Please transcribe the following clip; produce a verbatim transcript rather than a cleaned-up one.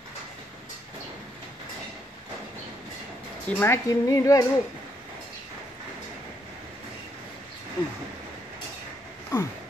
ขี่ม้ากินนี่ด้วยลูก